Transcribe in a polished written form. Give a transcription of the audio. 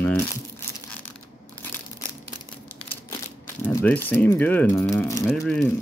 That. They seem good. Maybe